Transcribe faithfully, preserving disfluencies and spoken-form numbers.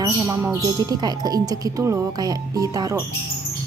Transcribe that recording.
Sama Mauja, jadi kayak keinjek gitu loh, kayak ditaruh.